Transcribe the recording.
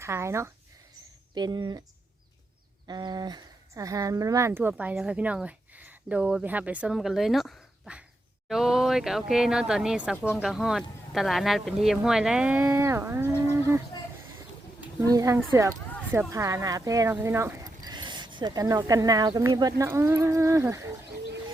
ขายเนาะ เป็น อาหารบ้านๆทั่วไปนะพี่น้องเลย โดยไปหาไปส้มกันเลยเนาะไป โดยก็โอเคเนาะตอนนี้สะพวงกับฮอดตลาดนัดเป็นที่เยี่ยมห้อยแล้ว มีทั้งเสื้อผ้าหนาแพร่เนาะพี่น้อง เสื้อกันหนอกกันหนาวก็มีเบิดเนาะ